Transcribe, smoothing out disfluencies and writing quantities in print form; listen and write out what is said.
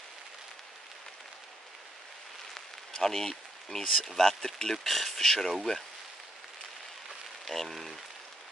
Habe ich mein Wetterglück verschrauen.